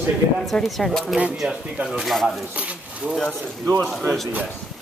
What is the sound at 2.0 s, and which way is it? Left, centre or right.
Speech, centre.